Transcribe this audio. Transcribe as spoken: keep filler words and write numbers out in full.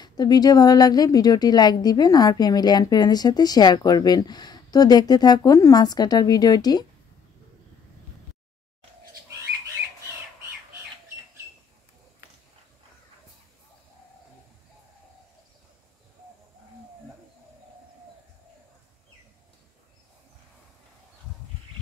তো ভিডিও ভালো লাগলে ভিডিওটি লাইক দিবেন আর ফ্যামিলি অ্যান্ড ফ্রেন্ডদের সাথে শেয়ার করবেন। তো দেখতে থাকুন মাছ কাটার ভিডিওটি।